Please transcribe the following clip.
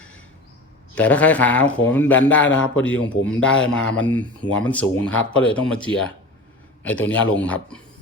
แต่ถ้าใครขาหัวมันแบนได้นะครับ พอดีของผมได้มามันหัวมันสูงนะครับ ก็เลยต้องมาเจีย ไอ้ตัวนี้ลงครับ